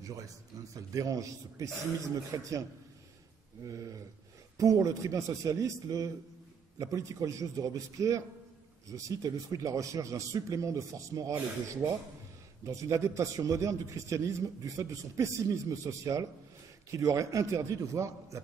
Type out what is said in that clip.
Jaurès. Hein, ça le dérange, ce pessimisme chrétien. Pour le tribun socialiste, la politique religieuse de Robespierre, je cite, est le fruit de la recherche d'un supplément de force morale et de joie dans une adaptation moderne du christianisme du fait de son pessimisme social qui lui aurait interdit de voir la